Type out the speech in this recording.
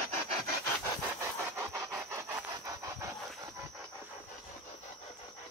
(no speech)